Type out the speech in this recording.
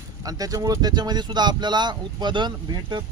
आणि त्याच्यामुळं त्याच्यामध्ये सुद्धा आपल्याला उत्पादन भेटत.